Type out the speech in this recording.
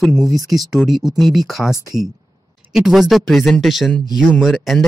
Movies की story उतनी भी खास थी। It was the presentation, humour and the